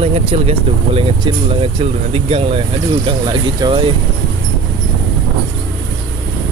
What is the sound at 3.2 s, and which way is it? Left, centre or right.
Speech, centre.